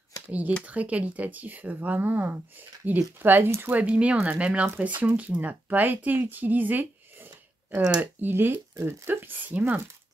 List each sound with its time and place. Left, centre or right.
0.3 s speech: centre
3.7 s speech: centre
6.2 s a sound: right
8.0 s speech: right